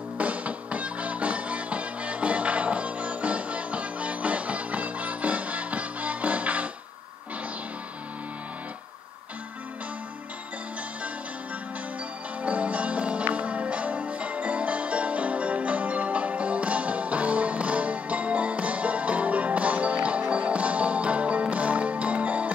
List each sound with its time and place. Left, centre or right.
0.2 s music: right
12.4 s music: right